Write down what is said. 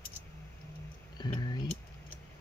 Alright.